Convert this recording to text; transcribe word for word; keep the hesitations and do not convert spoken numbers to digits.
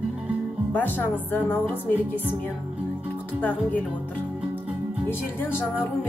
Баршаңызды Наурыз мерекесімен құттықтағым келіп отыр. Ежелден жаңару.